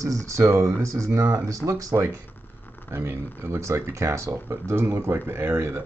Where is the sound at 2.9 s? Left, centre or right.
Right.